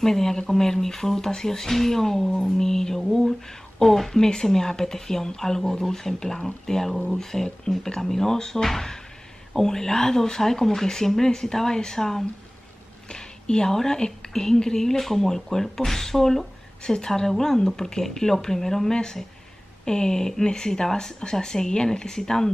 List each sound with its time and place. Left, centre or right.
0.0 s speech: centre